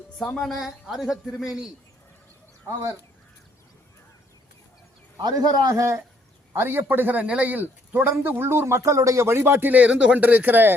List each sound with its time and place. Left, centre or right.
0.3 s a woman's voice: centre
2.6 s speech: right
5.2 s a man's voice: right
6.5 s a man's voice: right
9.2 s speech: right